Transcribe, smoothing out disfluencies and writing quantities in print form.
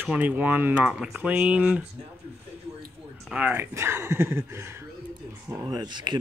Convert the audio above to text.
21, not McLean. All right. Let's get